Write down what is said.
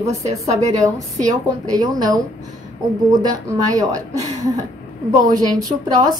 Vocês saberão se eu comprei ou não o Buda maior. Bom, gente, o próximo